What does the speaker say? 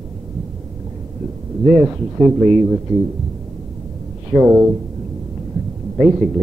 This simply was to show basically.